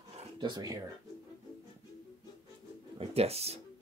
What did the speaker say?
Just right here. Like this.